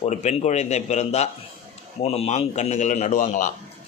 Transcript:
ஒரு பெண் குழந்தை பிறந்தால் 3 மாங்கன்றுகளை நடுவாங்களாம்.